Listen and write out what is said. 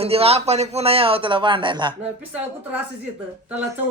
म्हणजे बापाने पुन्हा यावं तुला भांडायला. नाही, पिसाळ कुत्रा असंच येतं त्याला चव.